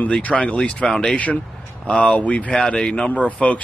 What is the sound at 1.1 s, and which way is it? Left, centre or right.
Speech, left.